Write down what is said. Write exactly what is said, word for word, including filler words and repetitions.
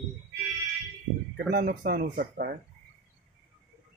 कितना नुकसान हो सकता है?